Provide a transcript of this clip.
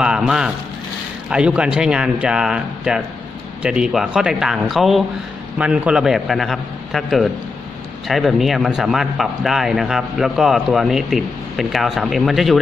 ว่ามาก อายุการใช้งาน จะดีกว่า ข้อแตกต่างเขามันคนละแบบกันนะครับ ถ้าเกิด ใช้แบบนี้มันสามารถปรับได้นะครับ แล้วก็ตัวนี้ติดเป็นกาว 3M มันจะอยู่